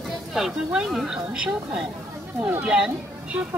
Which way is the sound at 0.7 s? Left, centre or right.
Centre.